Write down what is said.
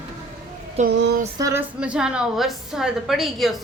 તો સરસ મજાનો વરસાદ પડી ગયો.